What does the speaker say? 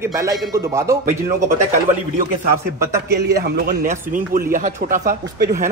Bell icon को दबा दो। भाई जिन लोगों को पता है कल वाली वीडियो के हिसाब से बतख के लिए हम लोगों ने नया स्विमिंग पूल लिया है छोटा सा, उस पे जो है।